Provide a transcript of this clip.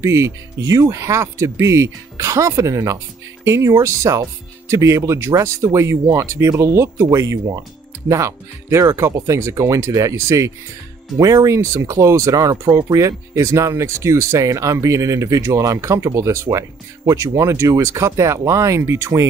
You have to be confident enough in yourself to be able to dress the way you want, to be able to look the way you want. Now, there are a couple things that go into that. You see, wearing some clothes that aren't appropriate is not an excuse saying I'm being an individual and I'm comfortable this way. What you want to do is cut that line between